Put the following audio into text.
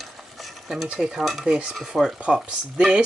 Let me take out this before it pops.